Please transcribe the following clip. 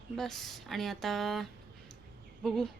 बस. आणि आता बघू.